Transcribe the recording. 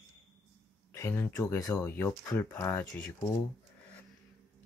되는 쪽에서 옆을 봐주시고.